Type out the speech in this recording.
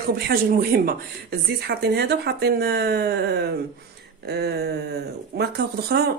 لكم بالحاجة المهمة، الزيت حاطين هذا وحاطين ماركة أخرى.